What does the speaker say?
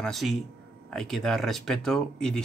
Así, hay que dar respeto y.